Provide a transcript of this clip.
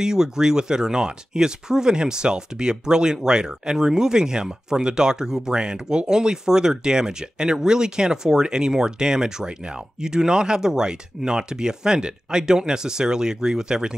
You agree with it or not, he has proven himself to be a brilliant writer, and removing him from the Doctor Who brand will only further damage it, and it really can't afford any more damage right now. You do not have the right not to be offended. I don't necessarily agree with everything